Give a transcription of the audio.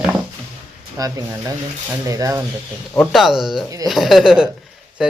பார்த்தீங்கன்னா நல்ல இதாக வந்துட்டு. ஒட்டாது அது. இது. சரி.